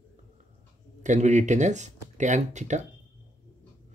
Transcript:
can be written as tan theta.